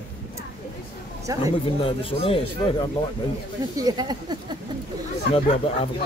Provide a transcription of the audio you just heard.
I'm even nervous on here. It's very unlike me. Yeah. Maybe I better have a